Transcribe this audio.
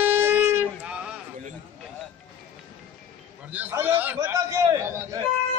भारत माता की।